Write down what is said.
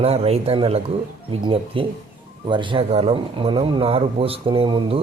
రైతన్నలకు విజ్ఞప్తి, వర్షాకాలం మనం నారు పోసుకునే ముందు.